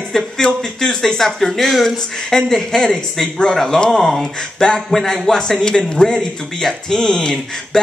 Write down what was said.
The filthy Tuesdays afternoons and the headaches they brought along. Back when I wasn't even ready to be a teen.